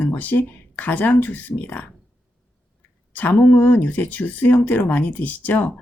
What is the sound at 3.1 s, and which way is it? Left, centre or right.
Speech, left.